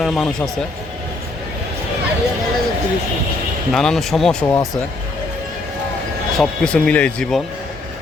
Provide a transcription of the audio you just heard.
মানুষ আছে, নানান সমস্যাও আছে, সব কিছু মিলেই জীবন।